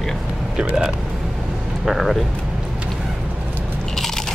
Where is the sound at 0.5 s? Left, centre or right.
Centre.